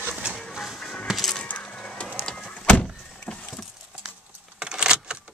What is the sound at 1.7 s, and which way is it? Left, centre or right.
Music, centre.